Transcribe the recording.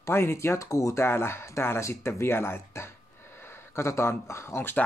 Painit jatkuu täällä sitten vielä, että katsotaan, onko tämä.